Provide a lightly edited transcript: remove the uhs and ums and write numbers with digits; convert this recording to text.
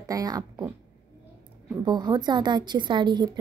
बताया आपको। बहुत ज़्यादा अच्छी साड़ी है।